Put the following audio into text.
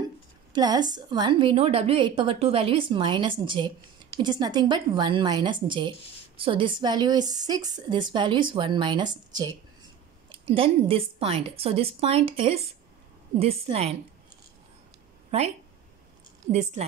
Plus 1, we know W8 power 2 value is minus j, which is nothing but 1 minus j. So this value is 6, this value is 1 minus j. Then this point. So this point is this line, right? This line.